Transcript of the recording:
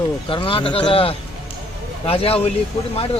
ಕರ್ನಾಟಕದ ರಾಜಾಹುಲಿ ಕೂಡಿ ಮಾಡಿರೋ.